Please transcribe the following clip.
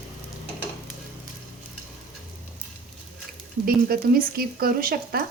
डिंक तुम्ही स्किप करू शकता.